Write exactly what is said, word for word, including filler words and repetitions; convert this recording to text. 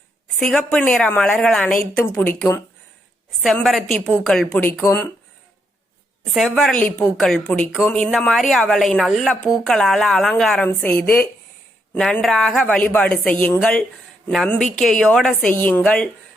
சிகப்பு நிற மலர்கள் அனைத்தும் பிடிக்கும். செம்பருத்தி பூக்கள் பிடிக்கும், செவ்வரளி பூக்கள் பிடிக்கும். இந்த மாதிரி அவளை நல்ல பூக்களால் அலங்காரம் செய்து நன்றாக வழிபாடு செய்யுங்கள். நம்பிக்கையோட செய்யுங்கள்.